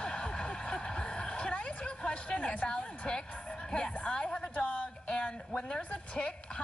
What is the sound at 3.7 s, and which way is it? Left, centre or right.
A woman's voice, left.